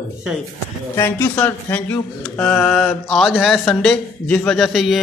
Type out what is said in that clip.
सही, thank you sir, thank you. आज है संडे, जिस वजह से ये।